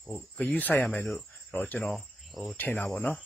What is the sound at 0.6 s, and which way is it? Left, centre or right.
Speech, left.